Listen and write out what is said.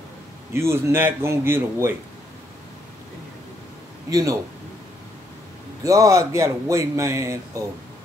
You is not gonna get away. You know, God got a way, man, of